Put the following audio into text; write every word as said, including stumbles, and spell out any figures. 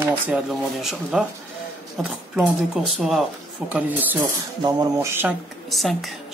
Commencer هذا le module إن شاء الله. Notre plan de cours sera focalisé sur normalement chaque cinq.